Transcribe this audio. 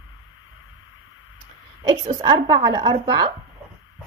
X أس 4 على 4.